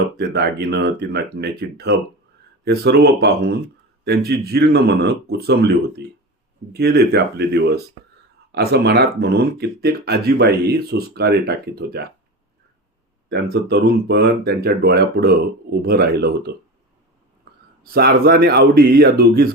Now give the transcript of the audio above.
ते दागिनं, ती नटण्याची ढब, हे सर्व पाहून त्यांची जीर्ण मनं कुचमली होती. गेले ते आपले दिवस, असं मनात म्हणून कित्येक आजीबाई सुस्कारे टाकीत होत्या. त्यांचं तरुणपण त्यांच्या डोळ्यापुढं उभं राहिलं होतं. सारजा आणि आवडी या दोघीच.